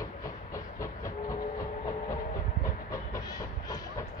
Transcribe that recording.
(no speech)